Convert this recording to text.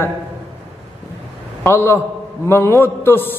Allah mengutus.